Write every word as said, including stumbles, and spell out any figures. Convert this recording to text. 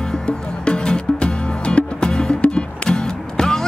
(no speech)